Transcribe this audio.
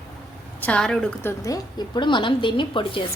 చారు ఉడుకుతుంది. ఇప్పుడు మనం దీన్ని పొడి చేసుకుందాం.